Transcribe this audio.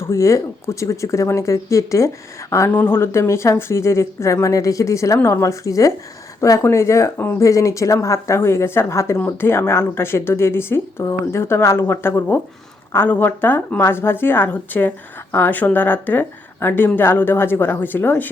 ধুয়ে কুচি কুচি করে মানে কেটে আর নুন হলুদ দিয়ে মেখে আমি ফ্রিজে মানে রেখে দিয়েছিলাম, নর্মাল ফ্রিজে। তো এখন এই যে ভেজে নিচ্ছিলাম, ভাতটা হয়ে গেছে। আর ভাতের মধ্যেই আমি আলুটা সেদ্ধ দিয়ে দিছি। তো যেহেতু আমি আলু ভর্তা করব, আলু ভর্তা, মাছ ভাজি আর হচ্ছে সন্ধ্যা রাত্রে ডিম দিয়ে আলু দিয়ে ভাজি করা হয়েছিল।